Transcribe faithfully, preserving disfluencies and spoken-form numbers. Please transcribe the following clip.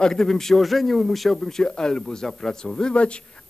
A gdybym się ożenił, musiałbym się albo zapracowywać,